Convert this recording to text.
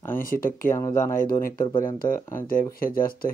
80% अनुदान आहे 2 हेक्टरपर्यंत आणि त्यापेक्षा जास्त.